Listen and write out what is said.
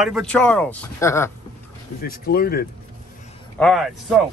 But Charles is excluded. All right, so.